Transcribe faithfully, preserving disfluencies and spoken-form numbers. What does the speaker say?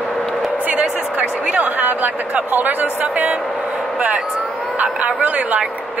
See, there's his car seat. We don't have like the cup holders and stuff in, but I, I really like